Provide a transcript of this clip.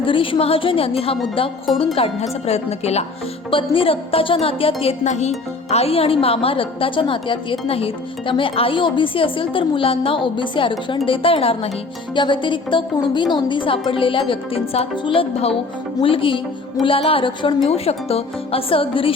गिरीश महाजन यांनी हा मुद्दा खोडून काढण्याचा प्रयत्न केला. पत्नी रक्ताच्या नात्यात येत नाही, आई आणि मामा रक्ताच्या नात्यात येत नाहीत, त्यामुळे आई ओबीसी असेल तर मुलांना ओबीसी आरक्षण देता येणार नाही. या व्यतिरिक्त कुणबी नोंदी सापडलेल्या व्यक्तींचा चुलत भाऊ, मुलगी, मुलाला आरक्षण मिळू शकतं, असं गिरीश.